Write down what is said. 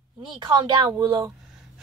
You need to calm down, Wulo.